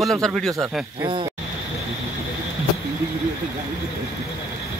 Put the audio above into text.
বললাম sir, video sir. হ্যাঁ।